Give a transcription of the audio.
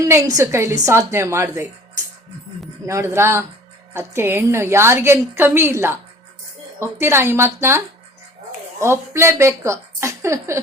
ಹೆಂಗಸು ಕೈಲಿ ಸಾಧನೆ ಮಾಡಿದೆ ನೋಡಿದ್ರಾ? ಅದಕ್ಕೆ ಹೆಣ್ಣು ಯಾರಿಗೇನು ಕಮ್ಮಿ ಇಲ್ಲ. ಒಪ್ತೀರಾ ಈ ಮಾತನ್ನ? ಒಪ್ಲೇಬೇಕು.